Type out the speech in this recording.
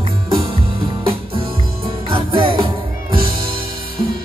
Ate.